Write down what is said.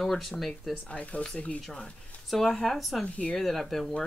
In order to make this icosahedron. So I have some here that I've been working.